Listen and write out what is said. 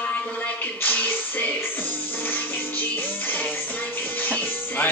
Like a G6, like a G6, like a G6.